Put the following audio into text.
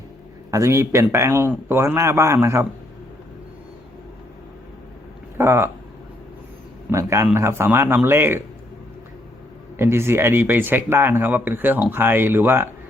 อาจจะมีเปลี่ยนแปลงตัวข้างหน้าบ้างนะครับ ก็ เหมือนกันนะครับ สามารถนำเลข NTC ID ไปเช็คได้นะครับ ว่าเป็นเครื่องของใครหรือว่า